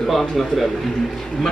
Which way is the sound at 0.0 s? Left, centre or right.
Centre.